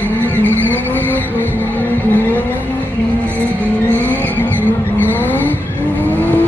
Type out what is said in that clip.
(no speech)